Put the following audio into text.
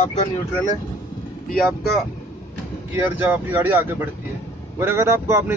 आपका न्यूट्रल है, ये आपका गियर जब आपकी गाड़ी आगे बढ़ती है। और अगर आपको अपनी